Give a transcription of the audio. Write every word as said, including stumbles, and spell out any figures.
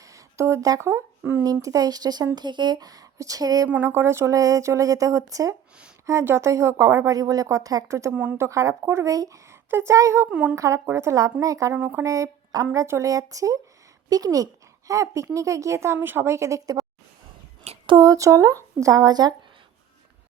তো দেখো, নিমতিতা স্টেশন থেকে ছেড়ে মনে করো চলে চলে যেতে হচ্ছে। হ্যাঁ, যতই হোক বাবার বাড়ি বলে কথা, একটু তো মন তো খারাপ করবেই। তো যাই হোক, মন খারাপ করে তো লাভ নাই, কারণ ওখানে আমরা চলে যাচ্ছি পিকনিক। হ্যাঁ, পিকনিকে গিয়ে তো আমি সবাইকে দেখতে পাবো। তো চলো যাওয়া যাক।